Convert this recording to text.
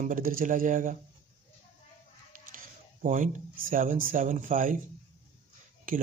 Number इधर चला जाएगा, 0.775 किलो।